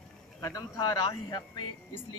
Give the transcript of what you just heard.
कदम था राह हक पे इसलिए।